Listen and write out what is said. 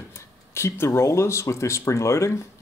Keep the rollers with their spring loading.